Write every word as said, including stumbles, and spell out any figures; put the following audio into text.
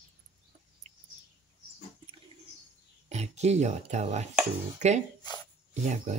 Aqui, ó, tá o açúcar. E agora.